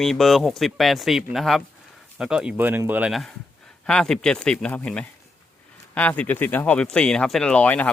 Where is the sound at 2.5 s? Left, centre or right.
Right.